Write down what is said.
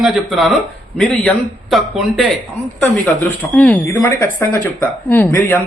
చెప్తున్నాను, మీరు ఎంత కొంటే అంత మీకు అదృష్టం. ఇది మరి ఖచ్చితంగా చెప్తా. మీరు ఎంత.